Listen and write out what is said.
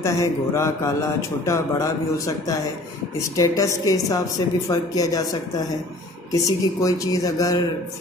है, गोरा, काला, छोटा, बड़ा भी हो सकता है। स्टेटस के हिसाब से भी फ़र्क किया जा सकता है। किसी की कोई चीज़ अगर।